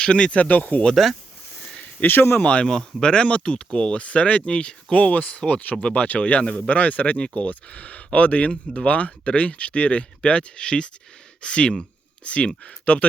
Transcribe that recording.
Пшениця доходить. І що ми маємо? Беремо тут колос, середній колос, от, щоб ви бачили, я не вибираю середній колос. 1, 2, 3, 4, 5, 6, 7. 7. Тобто